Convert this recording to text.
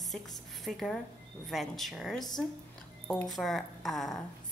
Six Figure Ventures over a